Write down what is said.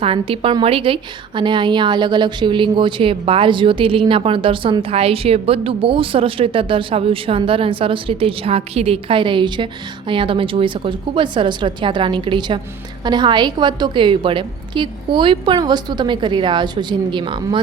શાંતિ પણ મળી ગઈ. અને અહીંયા અલગ અલગ શિવલિંગો છે, 12 જ્યોતિર્લિંગના પણ દર્શન થાય છે. બધું બહુ સરસ રીતે દર્શાવ્યું છે અંદર અને સરસ રીતે ઝાંખી દેખાઈ રહી છે. અહીંયા તમે જોઈ શકો છો, ખૂબ જ સરસ રથયાત્રા નીકળી છે. અને હા, એક વાત તો કહેવી પડે કે કોઈ પણ વસ્તુ તમે કરી રહ્યા છો જિંદગીમાં.